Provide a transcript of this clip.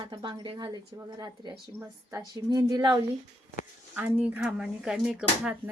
आता बांगड्या घालायची बघा. रात्री अशी मस्त अशी मेहंदी लावली आणि घामाने काय मेकअप राहत नाही.